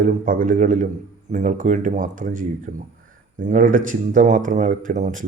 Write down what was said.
പകലുകളിലും നിങ്ങൾക്ക് വേണ്ടി മാത്രം ജീവിക്കുന്നു. നിങ്ങളുടെ ചിന്ത മാത്രമേ ആ വ്യക്തിയുടെ മനസ്സിൽ.